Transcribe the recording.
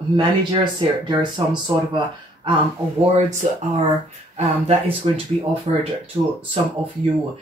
Managers, there is some sort of a awards or that is going to be offered to some of you.